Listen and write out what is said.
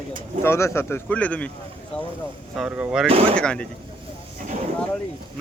1427. कुठले तुम्ही? सावरगाव. सावरगाव. व्हरायटी कोणती कांद्याची? नारळी.